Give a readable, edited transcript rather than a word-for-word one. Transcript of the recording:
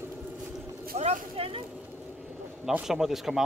Langsamer, das kann man.